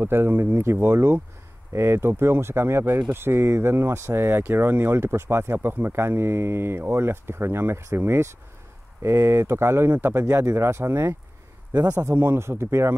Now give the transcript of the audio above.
Αποτέλεσμα με την νίκη Βόλου, το οποίο όμως σε καμία περίπτωση δεν μας ακυρώνει όλη την προσπάθεια που έχουμε κάνει όλη αυτή τη χρονιά μέχρι στιγμής. Το καλό είναι ότι τα παιδιά αντιδράσανε. Δεν θα σταθώ μόνο στο ότι πήραμε.